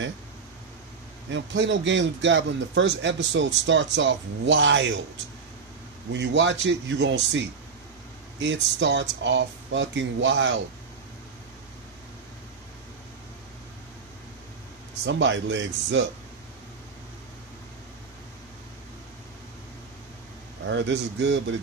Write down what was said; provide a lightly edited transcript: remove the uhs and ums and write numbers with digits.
Man. They don't play no games with Goblin. The first episode starts off wild. When you watch it, you're going to see. It starts off fucking wild. Somebody legs is up. I heard this is good, but it